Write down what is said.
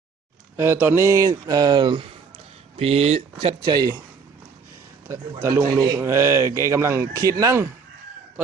ตอนนี้ พี่ชัดชัย ตะลุงลูกแกกำลังคิดนั่ง